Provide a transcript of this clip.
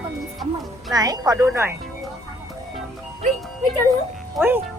ไหน ขอดูหน่อย เฮ้ยไม่เจอแล้ว อุ้ย